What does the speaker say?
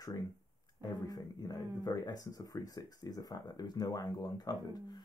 Everything, you know, the very essence of 360 is the fact that there is no angle uncovered.